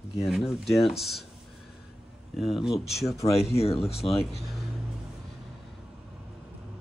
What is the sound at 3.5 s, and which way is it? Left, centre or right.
Speech, left.